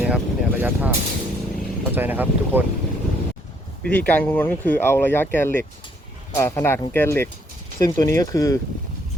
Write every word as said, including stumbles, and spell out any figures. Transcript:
นี่ครับเนี่ยระยะทาบ เข้าใจนะครับทุกคน วิธีการคำนวณก็คือเอาระยะแกนเหล็ก อ่าขนาดของแกนเหล็ก ซึ่งตัวนี้ก็คือ